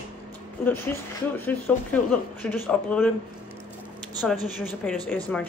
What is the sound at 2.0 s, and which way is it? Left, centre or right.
A woman's voice, centre.